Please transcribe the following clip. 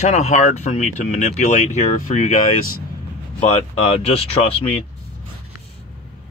Kind of hard for me to manipulate here for you guys, but just trust me.